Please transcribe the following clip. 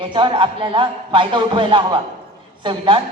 याच्यावर आपल्याला फायदा उठवायला हवा. संविधान.